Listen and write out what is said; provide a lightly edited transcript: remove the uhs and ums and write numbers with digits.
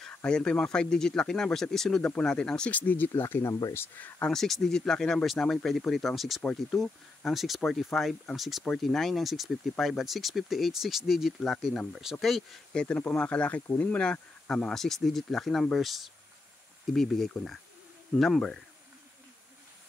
Ayan po yung mga 5-digit lucky numbers at isunod na po natin ang 6-digit lucky numbers. Ang 6-digit lucky numbers namin, pwede po rito ang 642, ang 645, ang 649, ang 655 at 658 6-digit lucky numbers. Okay? Ito na po mga kalaki, kunin mo na ang mga 6-digit lucky numbers. Ibibigay ko na. Number.